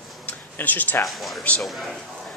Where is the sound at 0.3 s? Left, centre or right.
Left.